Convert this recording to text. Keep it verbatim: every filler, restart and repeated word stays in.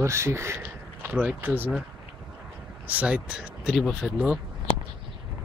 Завърших проекта за сайт три в едно.